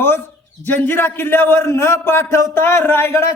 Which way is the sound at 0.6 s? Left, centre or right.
Left.